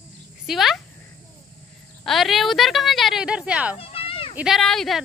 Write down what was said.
शिवा, अरे उधर कहाँ जा रहे हो? इधर से आओ, इधर आओ, इधर।